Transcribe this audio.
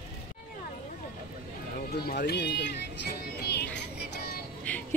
अभी मारेंगे अंकल।